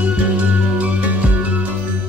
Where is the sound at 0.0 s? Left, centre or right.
Right.